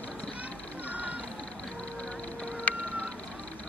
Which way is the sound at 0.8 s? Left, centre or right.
Right.